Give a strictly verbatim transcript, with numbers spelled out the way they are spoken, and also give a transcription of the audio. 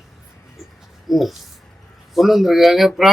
ம். கொண்டு வந்திருக்காங்க.